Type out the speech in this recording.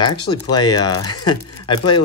I actually play, I play a